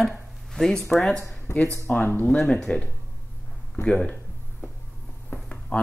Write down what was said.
These brands, it's unlimited good.